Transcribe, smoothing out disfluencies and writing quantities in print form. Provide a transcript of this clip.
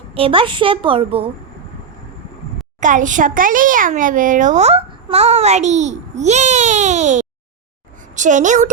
এবার শুয়ে পড়বো। কাল সকালেই আমরা বেরোবো মামা বাড়ি। ইয়ে! ট্রেনে উঠে।